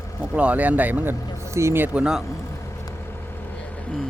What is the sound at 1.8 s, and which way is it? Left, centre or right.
Speech, centre.